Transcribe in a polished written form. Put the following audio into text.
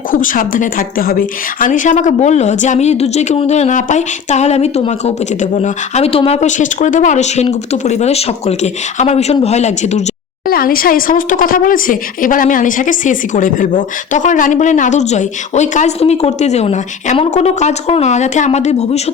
খুব সাবধানে থাকতে হবে। আনিশা আমাকে বলল যে আমি যদি দুর্জয়কে কোনোদিনও না পাই তাহলে আমি তোমাকেও পেতে দেবো না, আমি তোমাকেও শেষ করে দেবো আর সেনগুপ্ত পরিবারের সকলকে। আমার ভীষণ ভয় লাগছে দুর্জয়। তাহলে আনিশা এই সমস্ত কথা বলেছে, এবার আমি আনিশাকে শেষই করে ফেলবো। তখন রানী বলে, না দুর্জয়, ওই কাজ তুমি করতে যেও না, এমন কোনো কাজ করো না যাতে আমাদের ভবিষ্যৎ।